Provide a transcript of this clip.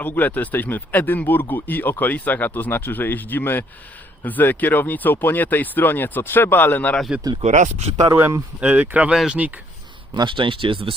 A w ogóle to jesteśmy w Edynburgu i okolicach, a to znaczy, że jeździmy z kierownicą po nie tej stronie co trzeba, ale na razie tylko raz przytarłem krawężnik. Na szczęście jest.